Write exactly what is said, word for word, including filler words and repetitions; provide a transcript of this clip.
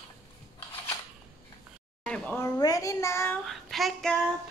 I'm all ready now. Pack up.